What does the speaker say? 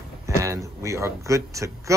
And we are good to go.